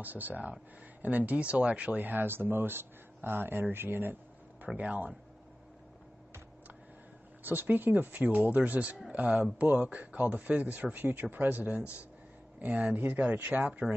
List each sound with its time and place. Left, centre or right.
0.0 s speech: right
4.7 s speech: right
7.4 s speech: right